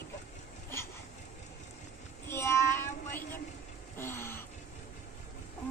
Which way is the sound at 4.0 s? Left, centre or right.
Centre.